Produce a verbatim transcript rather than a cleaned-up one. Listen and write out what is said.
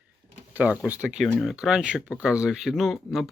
Так, ось такий у нього екранчик, показує вхідну напругу.